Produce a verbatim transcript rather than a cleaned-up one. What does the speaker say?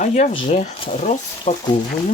А я вже розпаковую.